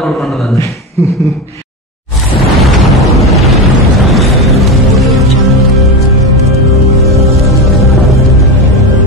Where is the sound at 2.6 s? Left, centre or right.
Centre.